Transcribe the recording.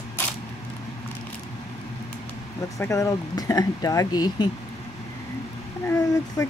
Looks like a little doggy. Looks like